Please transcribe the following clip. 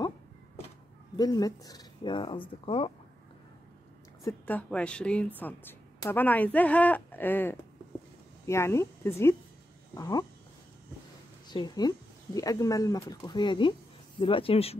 بالمتر يا أصدقاء 26 سنتي. طب أنا عايزاها يعني تزيد اهو، شايفين؟ دي أجمل ما في الكوفية دي. دلوقتي مش.